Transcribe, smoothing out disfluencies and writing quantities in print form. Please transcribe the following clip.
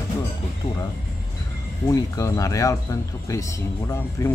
Cultură unică în areal pentru că e singura, în primul.